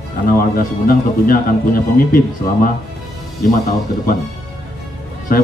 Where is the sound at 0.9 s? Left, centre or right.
Left.